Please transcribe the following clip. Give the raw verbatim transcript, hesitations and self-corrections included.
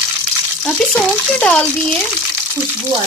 अभी सौंफ क्यों डाल दी है? खुशबू।